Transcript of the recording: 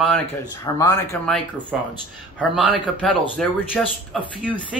Harmonicas, harmonica microphones, harmonica pedals. There were just a few things.